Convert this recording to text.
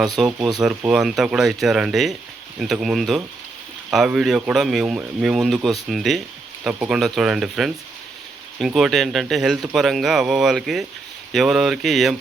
సోపు సర్పు అంతా కూడా ఇచ్చారండి ఇంతకుముందు. ఆ వీడియో కూడా మీ ముందుకు వస్తుంది, తప్పకుండా చూడండి ఫ్రెండ్స్. ఇంకోటి ఏంటంటే హెల్త్ పరంగా అవ్వ వాళ్ళకి ఎవరెవరికి ఏం.